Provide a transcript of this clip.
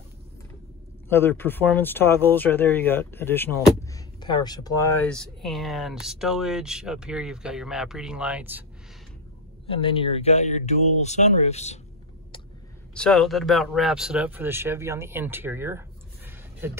Other performance toggles right there. You got additional power supplies and stowage. Up here you've got your map reading lights, and then you've got your dual sunroofs. So that about wraps it up for the Chevy on the interior. It